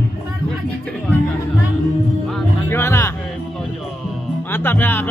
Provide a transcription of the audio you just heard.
Gimana? Mantap ya.